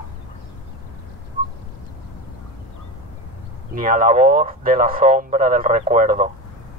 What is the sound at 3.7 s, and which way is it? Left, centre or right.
Speech, right.